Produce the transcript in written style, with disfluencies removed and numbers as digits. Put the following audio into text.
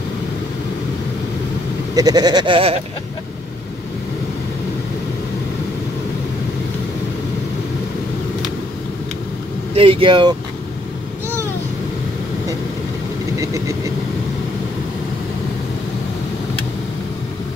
There you go.